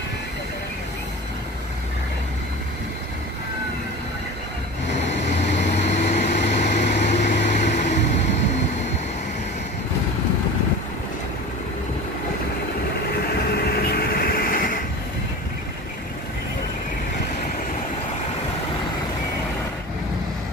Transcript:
(no speech)